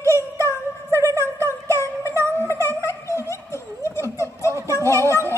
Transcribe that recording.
กิงกองสระนองกองแกงมะนองมะแนงมักกี้จิ๋งยิบยิบจิบจิบกองแกงกอง